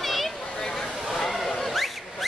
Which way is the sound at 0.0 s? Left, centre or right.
Centre.